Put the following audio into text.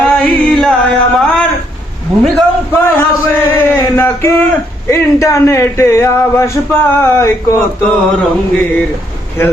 আইলায় আমার ভূমিকম্প হবে নাকি ইন্টারনেটে আবাস পায় কত রঙের।